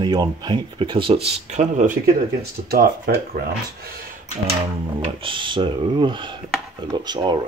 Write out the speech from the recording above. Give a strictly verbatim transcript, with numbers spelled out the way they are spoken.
Neon pink, because it's kind of, if you get it against a dark background, um, like so, it looks orange.